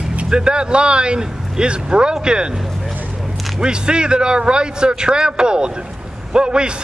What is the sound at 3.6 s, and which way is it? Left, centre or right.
Speech, right.